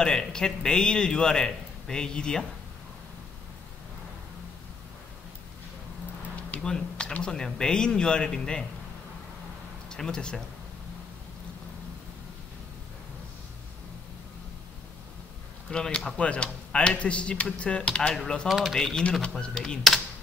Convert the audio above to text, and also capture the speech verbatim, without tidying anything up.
Get mail URL. 메일이야? 이건 잘못 썼네요. Main 유알엘인데 잘못했어요. 그러면 이거 바꿔야죠. Alt Shift R 눌러서 main으로 바꿔야죠. 메인.